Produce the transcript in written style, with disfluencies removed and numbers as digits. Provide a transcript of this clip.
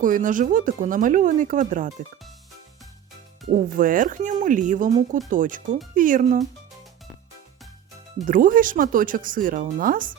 Якої на животику намальований квадратик? У верхньому лівому куточку, вірно. Другий шматочок сира у нас